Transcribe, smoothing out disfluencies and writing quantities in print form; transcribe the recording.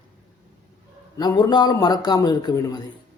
நாம் ஒரு நாளும் மறக்காமல் இருக்க வேண்டும் அதை.